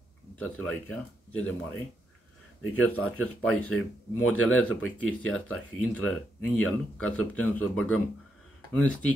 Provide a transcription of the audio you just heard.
Uitați-l aici, de mare. Deci acest pai se modelează pe chestia asta și intră în el, ca să putem să băgăm în stick.